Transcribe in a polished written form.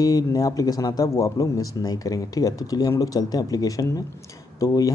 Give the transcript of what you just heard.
नया एप्लीकेशन आता है वो आप लोग मिस नहीं करेंगे, ठीक है। तो चलिए हम लोग चलते हैं एप्लीकेशन में। तो यहाँ।